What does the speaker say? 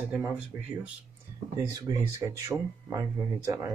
Tem Marvel Super Heroes, tem Super Sketch Show, Marvel Inventors.